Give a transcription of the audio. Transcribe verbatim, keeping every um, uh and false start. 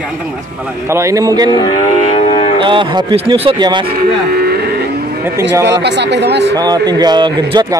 Ganteng, Mas, kepalanya. Kalau ini mungkin uh, habis nyusut ya, Mas. Iya. Ini tinggal lepas sapih toh, Mas. Uh, tinggal genjot.